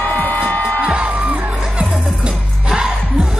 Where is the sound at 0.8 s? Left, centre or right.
Right.